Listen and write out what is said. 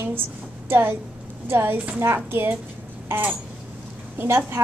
Does not give at enough power.